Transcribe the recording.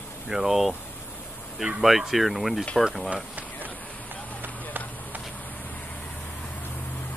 Got all 8 bikes here in the Wendy's parking lot.